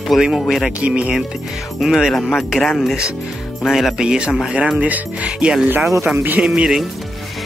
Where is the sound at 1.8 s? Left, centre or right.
Centre.